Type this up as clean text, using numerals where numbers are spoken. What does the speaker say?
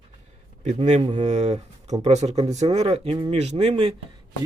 Під ним компресор кондиціонера, і між ними.